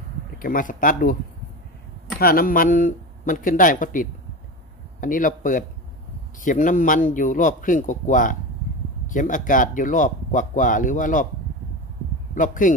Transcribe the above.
จะมาสตาร์ทดู ถ้าน้ำมันมันขึ้นได้ก็ติด อันนี้เราเปิดเข็มน้ำมันอยู่รอบครึ่งกว่าๆเข็มอากาศอยู่รอบกว่าๆหรือว่ารอบครึ่ง